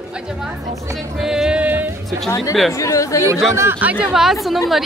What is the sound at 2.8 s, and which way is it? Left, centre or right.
Speech, left.